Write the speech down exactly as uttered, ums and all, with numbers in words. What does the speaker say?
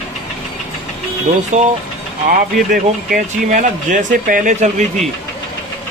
दोस्तों आप ये देखो कैंची में ना जैसे पहले चल रही थी।